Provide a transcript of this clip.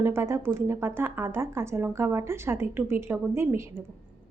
ধনে পাতা, পুদিনা পাতা, আদা, কাঁচা লঙ্কা বাটা, সাথে একটু বিট লবণ দিয়ে মেখে নেব।